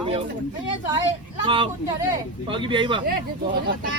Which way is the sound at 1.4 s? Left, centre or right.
Centre.